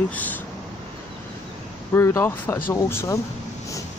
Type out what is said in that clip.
Rudolph, that's awesome.